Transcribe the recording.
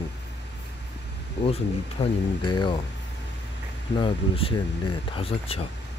5선 2판인데요. 하나, 둘, 셋, 넷, 다섯 척.